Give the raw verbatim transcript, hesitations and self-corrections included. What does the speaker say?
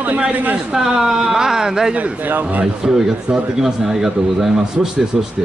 まいりました。まあ大丈夫ですよ。あ、勢いが伝わってきますね。ありがとうございます。そしてそして。